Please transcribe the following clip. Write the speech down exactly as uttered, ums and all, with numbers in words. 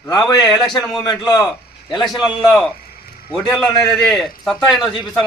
రాబోయే ఎలక్షన్ మూమెంట్లో, ఎలక్షన్లలో వడ్డీలు అనేది సత్తా ఏందో చూపిస్తాం.